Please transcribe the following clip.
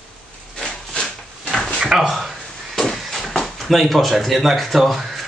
O! No i poszedł. Jednak to.